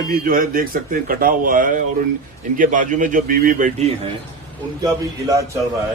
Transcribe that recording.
भी जो है देख सकते हैं कटा हुआ है और इनके बाजू में जो बीवी बैठी हैं उनका भी इलाज चल रहा है।